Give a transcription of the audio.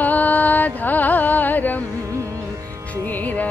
आधारं.